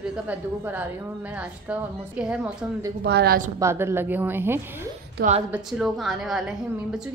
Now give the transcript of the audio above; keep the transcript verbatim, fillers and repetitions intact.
का पैदू को करा रही हूँ मैं नाश्ता। और मुझे है मौसम देखो बाहर आज बादल लगे हुए हैं, तो आज बच्चे लोग आने वाले हैं। मेरे बच्चों।